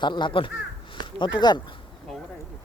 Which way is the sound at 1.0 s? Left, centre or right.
Left.